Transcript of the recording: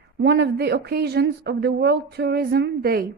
One of the occasions of the World Tourism Day.